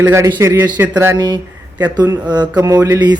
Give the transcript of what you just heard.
बैलगाडी शर्यत क्षेत्र आणि त्यातून कमवलेली ही.